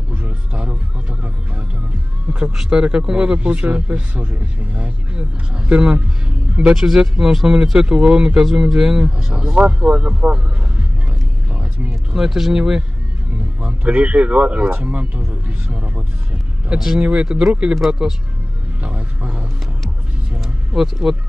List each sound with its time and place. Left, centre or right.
0.1 s music: right
2.2 s a sound: right
2.7 s speech: centre
6.6 s speech: centre
12.1 s speech: centre
13.6 s speech: right
16.6 s speech: centre
20.3 s speech: centre